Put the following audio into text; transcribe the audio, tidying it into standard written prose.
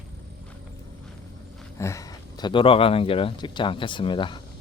되돌아가는 길은 찍지 않겠습니다.